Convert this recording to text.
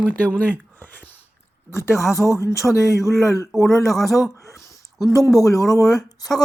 때문에 그때 가서 인천에 6일날 월요일날 가서 운동복을 여러 벌.